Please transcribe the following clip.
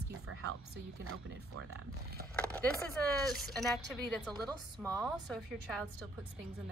You for help so you can open it for them. This is an activity that's a little small, so if your child still puts things in